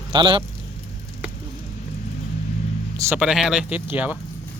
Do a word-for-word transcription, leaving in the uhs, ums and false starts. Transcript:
ตายเลยครับสไปเดอร์แฮเลยติดเกียร์ปะ